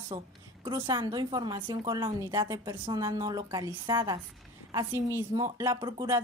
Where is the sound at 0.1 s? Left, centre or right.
Centre.